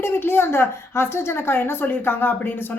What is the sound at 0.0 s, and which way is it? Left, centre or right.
A woman's voice, left.